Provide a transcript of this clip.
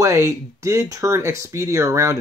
Did turn Expedia around.